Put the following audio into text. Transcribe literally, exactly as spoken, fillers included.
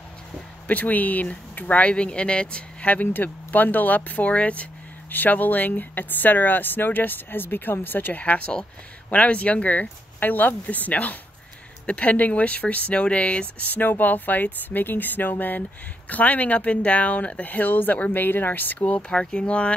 Between driving in it, having to bundle up for it, shoveling, et cetera, snow just has become such a hassle. When I was younger, I loved the snow. The pending wish for snow days, snowball fights, making snowmen, climbing up and down the hills that were made in our school parking lot.